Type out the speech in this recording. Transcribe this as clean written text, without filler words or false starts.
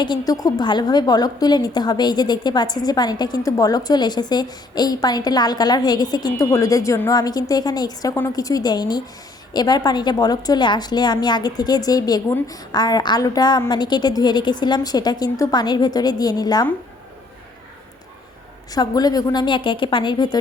কিন্তু খুব ভালোভাবে বলক তুলে নিতে হবে। এই যে দেখতে পাচ্ছেন যে পানিটা কিন্তু বলক চলে এসেছে, এই পানিটা লাল কালার হয়ে গেছে কিন্তু হলুদের জন্য। আমি কিন্তু এখানে এক্সট্রা কোনো কিছুই দেইনি। এবার পানিটা বলক চলে আসলে আমি আগে থেকে যেই বেগুন আর আলুটা মানে কেটে ধুয়ে রেখেছিলাম সেটা কিন্তু পানির ভেতরে দিয়ে নিলাম। সবগুলো বেগুন আমি একে একে পানির ভেতরে।